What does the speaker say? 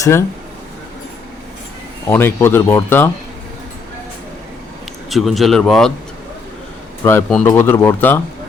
অনেক পদের ভর্তা, চিকন চালের ভাত, প্রায় 15 পদের ভর্তা।